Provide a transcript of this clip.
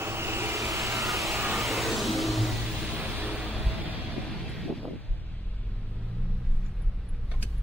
(no speech)